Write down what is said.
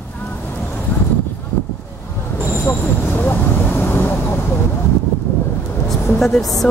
Spuntato il sole.